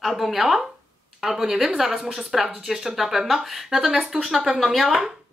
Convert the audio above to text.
Albo miałam, albo nie wiem, zaraz muszę sprawdzić jeszcze na pewno. Natomiast tusz na pewno miałam.